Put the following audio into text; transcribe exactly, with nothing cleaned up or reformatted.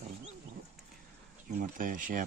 Yumurta şey.